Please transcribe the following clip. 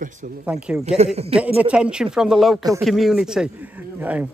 Thank you. Getting attention from the local community.